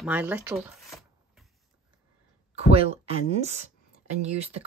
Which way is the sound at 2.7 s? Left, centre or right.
Centre.